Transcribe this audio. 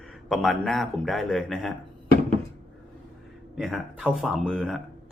ประมาณหน้าผมได้เลยนะฮะ เนี่ยฮะ เท่าฝ่ามือฮะ